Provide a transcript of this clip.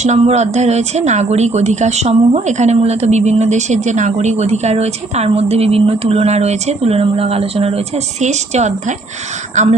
নম্বর অধ্যায় রয়েছে নাগরিক অধিকার সমূহ। এখানে মূলত বিভিন্ন দেশের যে নাগরিক অধিকার রয়েছে তার মধ্যে বিভিন্ন তুলনা রয়েছে, তুলনামূলক আলোচনা রয়েছে। আর শেষ যে অধ্যায় আমলা।